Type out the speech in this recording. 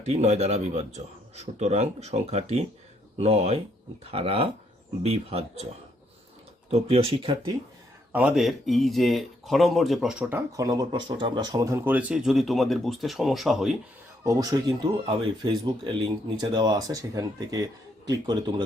9 দ্বারা বিভাজ্য। সুতরাং সংখ্যাটি 9 দ্বারা বিভাজ্য। তো প্রিয় শিক্ষার্থী, আমাদের এই যে খ নম্বর যে প্রশ্নটা, খ নম্বর প্রশ্নটা আমরা সমাধান করেছি। যদি তোমাদের বুঝতে সমস্যা হয়, অবশ্যই কিন্তু আমি ফেসবুক লিঙ্ক নিচে দেওয়া আছে, সেখান থেকে ক্লিক করে তোমরা।